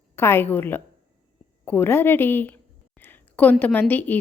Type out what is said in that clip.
కాయగూరల కూర రెడీ. కొంతమంది ఈ